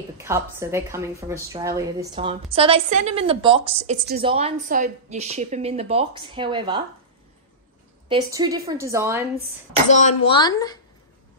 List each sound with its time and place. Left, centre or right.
0.2 s a woman's voice: centre
8.1 s a woman's voice: centre
9.8 s speech: left